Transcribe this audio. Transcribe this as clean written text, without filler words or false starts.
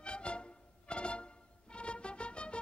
(no speech)